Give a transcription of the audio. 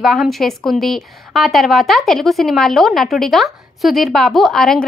వివాహం చేసుకుంది. ఆ తర్వాత తెలుగు సినిమాల్లో నటుడిగా సుధీర్ బాబు.